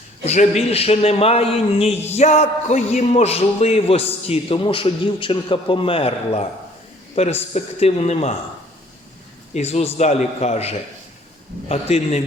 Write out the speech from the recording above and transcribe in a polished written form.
Вже більше немає ніякої можливості, тому що дівчинка померла, перспектив нема. Ісус далі каже: а ти не